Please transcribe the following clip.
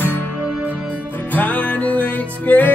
The kind who ain't scared.